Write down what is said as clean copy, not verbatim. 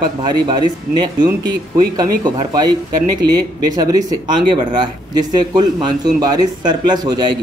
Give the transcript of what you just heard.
भारी बारिश ने जून की हुई कमी को भरपाई करने के लिए बेसब्री से आगे बढ़ रहा है, जिससे कुल मानसून बारिश सरप्लस हो जाएगी।